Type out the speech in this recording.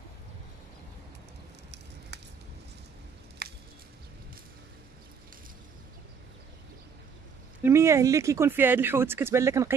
المياه اللي كيكون فيها هذا الحوت كتبان لك نقية.